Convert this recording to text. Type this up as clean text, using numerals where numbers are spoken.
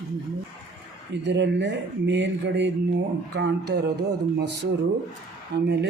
ಇದರಲ್ಲೇ ಮೇಲ್ಗಡೆ ಇದನ್ನು ಕಾಣ್ತಾ ಇರೋದು ಅದು ಮೊಸರು. ಆಮೇಲೆ.